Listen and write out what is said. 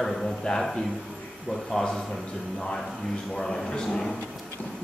Won't that be what causes them to not use more electricity?